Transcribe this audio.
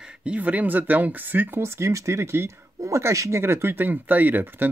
E veremos então que se conseguimos ter aqui uma caixinha gratuita inteira. Portanto,